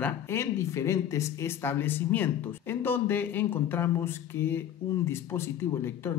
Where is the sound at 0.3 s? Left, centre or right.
Left.